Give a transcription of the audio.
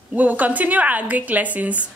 We will continue our Greek lessons.